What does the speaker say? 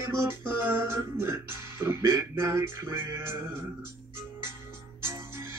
Upon the midnight clear.